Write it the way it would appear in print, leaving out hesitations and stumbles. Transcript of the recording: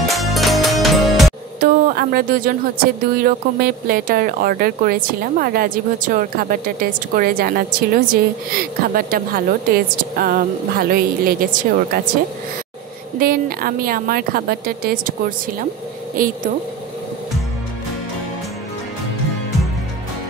তো আমরা দুজন হচ্ছে দুই রকমের প্লেটার অর্ডার করেছিলাম, আর রাজীব হচ্ছে ওর খাবারটা টেস্ট করে জানাচ্ছিল যে খাবারটা ভালো, টেস্ট ভালোই লেগেছে ওর কাছে। দেন আমি আমার খাবারটা টেস্ট করছিলাম, এই তো।